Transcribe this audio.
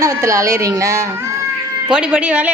ஆணவத்தில் அலையிறீங்களா? போடி போடி வேலையை.